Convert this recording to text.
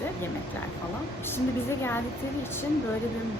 Yemekler falan. Şimdi bize geldikleri için böyle bir